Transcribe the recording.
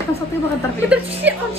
كنصاطي باغا نضرب. ما درتش شي.